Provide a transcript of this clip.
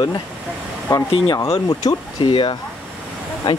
Này. Còn khi nhỏ hơn một chút thì anh.